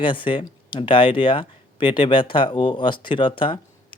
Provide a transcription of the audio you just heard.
গেছে ডায়রিয়া, পেটে ব্যথা ও অস্থিরতা।